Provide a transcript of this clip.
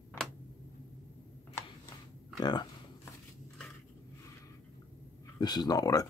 Yeah. This is not what I